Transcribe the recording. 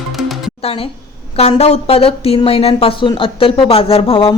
कांदा उत्पादक 3 महिन्यांपासून अत्यल्प बाजारभावामुळे.